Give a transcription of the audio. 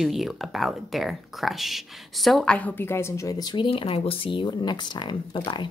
You about their crush. So I hope you guys enjoy this reading, and I will see you next time. Bye-bye.